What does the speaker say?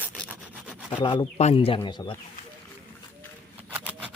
Terlalu panjang ya sobat.